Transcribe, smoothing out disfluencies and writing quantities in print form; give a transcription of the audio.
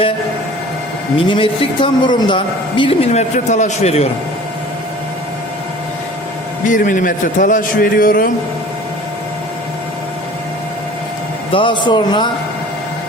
Milimetrik tamburumdan 1 milimetre talaş veriyorum. 1 milimetre talaş veriyorum. Daha sonra